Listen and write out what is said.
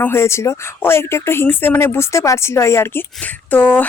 হয়েছিল। ও একটু একটু হিংসে মানে বুঝতে পারছিল এই আর কি। তো।